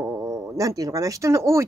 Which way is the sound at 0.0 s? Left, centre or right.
Right.